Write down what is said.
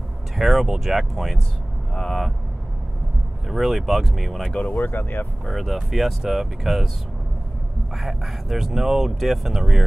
Terrible jack points. It really bugs me when I go to work on the Fiesta because there's no diff in the rear.